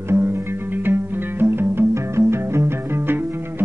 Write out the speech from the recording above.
(no speech)